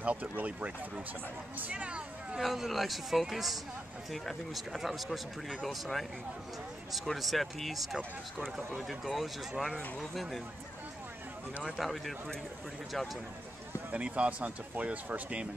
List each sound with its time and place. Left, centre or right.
0.0 s speech: right
2.4 s speech: centre
11.8 s speech: centre
13.9 s speech: right